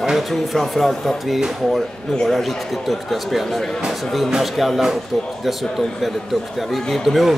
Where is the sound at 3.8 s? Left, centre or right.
Centre.